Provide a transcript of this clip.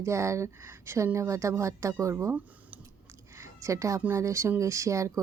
আর সজনে পাতা ভর্তা করব, সেটা আপনাদের সঙ্গে শেয়ার।